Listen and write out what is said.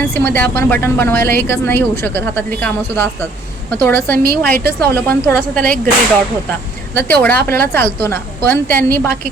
मध्ये आपण बटन बनवायला एकच नाही होऊ शकत, हातातली कामंसुद्धा असतात. मग थोडंसं मी व्हाईटच लावलं, पण थोडासा त्याला एक ग्रे डॉट होता, तर तेवढा आपल्याला चालतो ना. पण त्यांनी बाकी.